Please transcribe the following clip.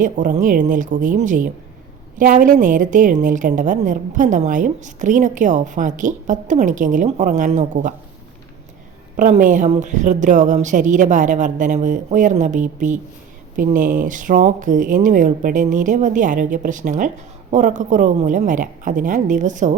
ഉറങ്ങി എഴുന്നേൽക്കുകയും ചെയ്യും. രാവിലെ നേരത്തെ എഴുന്നേൽക്കേണ്ടവർ നിർബന്ധമായും സ്ക്രീനൊക്കെ ഓഫാക്കി 10 മണിക്കെങ്കിലും ഉറങ്ങാൻ നോക്കുക. പ്രമേഹം, ഹൃദ്രോഗം, ശരീരഭാര വർധനവ്, ഉയർന്ന BP, പിന്നെ സ്ട്രോക്ക് എന്നിവയുൾപ്പെടെ നിരവധി ആരോഗ്യ പ്രശ്നങ്ങൾ ഉറക്കക്കുറവ് മൂലം വരാം. അതിനാൽ ദിവസവും